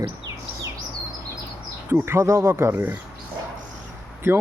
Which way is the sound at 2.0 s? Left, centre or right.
Right.